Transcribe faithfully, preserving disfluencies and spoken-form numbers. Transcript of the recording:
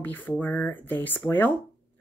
before they spoil.